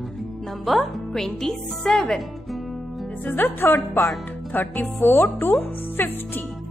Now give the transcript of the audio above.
Number 27. This is the third part, 34 to 50.